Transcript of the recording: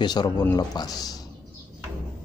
Visor pun lepas.